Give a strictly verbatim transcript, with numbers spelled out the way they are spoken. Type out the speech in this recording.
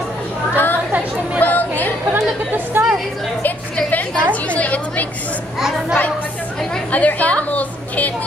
Just don't touch the middle, okay? Come on, look at the star. Its defense is usually its big spikes. Other animals can't.